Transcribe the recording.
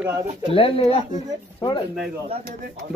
ले ले जा, छोड़।